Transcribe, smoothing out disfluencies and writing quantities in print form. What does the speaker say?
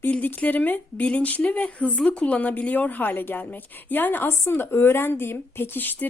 Bildiklerimi bilinçli ve hızlı kullanabiliyor hale gelmek. Yani aslında öğrendiğim, pekiştirdiğim